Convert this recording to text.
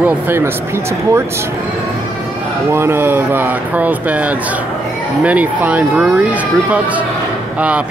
World famous Pizza Ports, one of Carlsbad's many fine breweries, brewpubs.